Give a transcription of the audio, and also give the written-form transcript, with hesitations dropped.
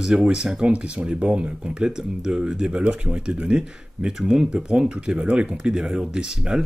0 et 50 qui sont les bornes complètes des valeurs qui ont été données, mais tout le monde peut prendre toutes les valeurs, y compris des valeurs décimales.